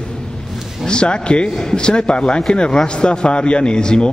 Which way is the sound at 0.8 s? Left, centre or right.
Left.